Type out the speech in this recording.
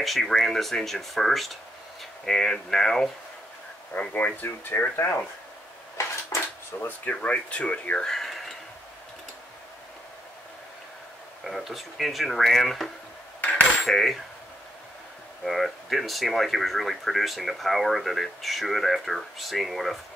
Actually ran this engine first, and now I'm going to tear it down. So let's get right to it here. This engine ran okay. Didn't seem like it was really producing the power that it should after seeing what a